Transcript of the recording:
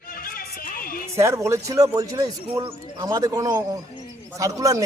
Sir বলছিল school আমাদের কোনো সার্কুলার নেই।